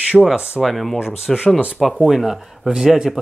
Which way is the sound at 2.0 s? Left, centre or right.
Centre.